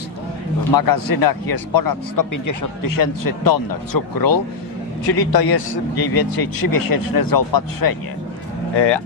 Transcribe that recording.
W magazynach jest ponad 150 tysięcy ton cukru, czyli to jest mniej więcej 3-miesięczne zaopatrzenie.